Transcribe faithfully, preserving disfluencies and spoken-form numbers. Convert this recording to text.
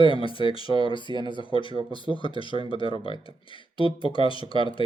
Дивимося, якщо Росія не захоче його послухати, що він буде робити. Тут поки що карта.